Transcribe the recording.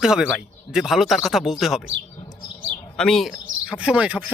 হবে ভাই, যে ভালো তার কথা বলতে হবে। আমি সবসময়।